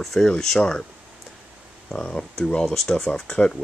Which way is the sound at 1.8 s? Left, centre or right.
Centre.